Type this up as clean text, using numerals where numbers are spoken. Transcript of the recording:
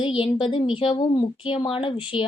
என்பது மிகவும் முக்கியமான விஷயம்.